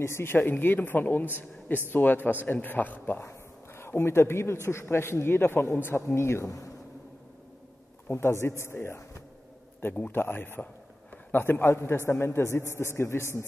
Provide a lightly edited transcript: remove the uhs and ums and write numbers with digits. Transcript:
Ich sicher, in jedem von uns ist so etwas entfachbar. Um mit der Bibel zu sprechen, jeder von uns hat Nieren. Und da sitzt er, der gute Eifer. Nach dem Alten Testament der Sitz des Gewissens.